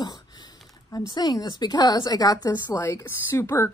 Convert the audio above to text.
I'm saying this because I got this like super